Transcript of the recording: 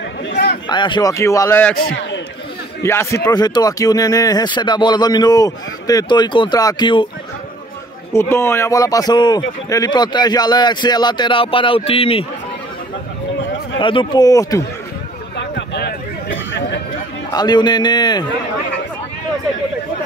Aí achou aqui o Alex. Já se projetou aqui o Nenê, recebe a bola, dominou. Tentou encontrar aqui o Tonho, a bola passou. Ele protege Alex, é lateral para o time. É do Porto. Ali o Nenê.